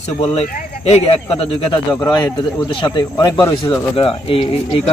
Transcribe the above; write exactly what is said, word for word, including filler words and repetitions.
কিছু বললে এই এক কথা দুই কথা ঝগড়া হয় ওদের সাথে, অনেকবার হয়েছে ঝগড়া এই এই- এই।